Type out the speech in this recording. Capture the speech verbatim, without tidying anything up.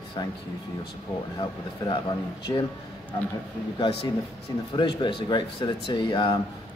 Thank you for your support and help with the fit out of our new gym. Um, hopefully you guys seen the, seen the footage, but it's a great facility. Um,